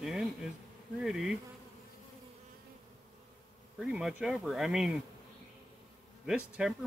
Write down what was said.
Skin is pretty much over. I mean, this